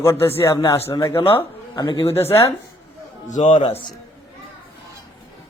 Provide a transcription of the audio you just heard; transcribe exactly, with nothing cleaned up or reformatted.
করতেছি, আপনি আসলেন না কেন? আপনি কি করতেছেন? জ্বর আছে।